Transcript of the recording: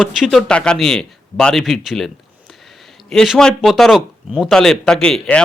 গচ্ছিত টাকা নিয়ে বাড়ি ফিরছিলেন। এ সময় প্রতারক মোতালেব তাকে।